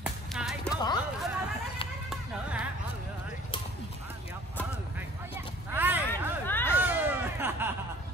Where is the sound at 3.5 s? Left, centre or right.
Centre.